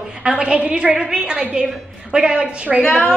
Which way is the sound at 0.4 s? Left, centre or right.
Right.